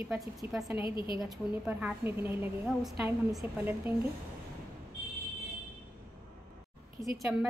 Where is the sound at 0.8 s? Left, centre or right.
Centre.